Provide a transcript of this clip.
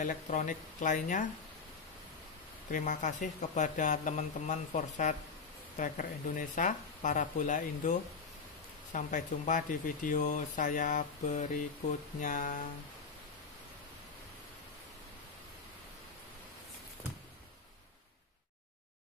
Elektronik lainnya. Terima kasih kepada teman-teman Foresight Tracker Indonesia, Parabola Indo. Sampai jumpa di video saya berikutnya.